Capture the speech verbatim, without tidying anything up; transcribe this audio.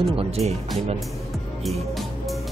건지 아니면 이.